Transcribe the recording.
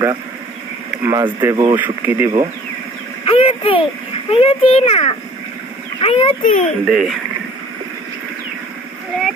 আমরা মাছ দেব, শুটকি দেব। দে।